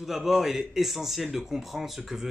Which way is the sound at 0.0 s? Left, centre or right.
Centre.